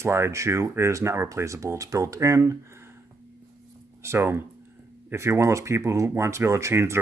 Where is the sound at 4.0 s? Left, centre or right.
Right.